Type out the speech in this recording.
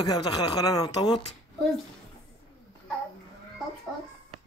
بتقرا قرآن وتطوط؟